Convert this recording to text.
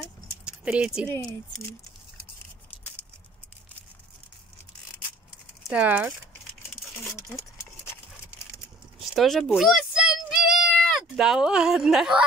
Третий. Третий. Так. Что же будет? 8 бит! Да ладно!